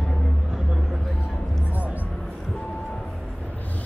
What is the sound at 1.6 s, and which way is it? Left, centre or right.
Music, right.